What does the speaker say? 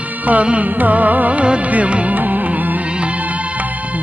അന്നാദ്യം.